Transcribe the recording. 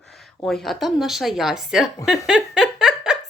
Ой, а там наша Яся.